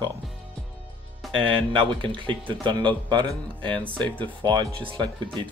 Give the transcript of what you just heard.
And now we can click the download button and save the file just like we did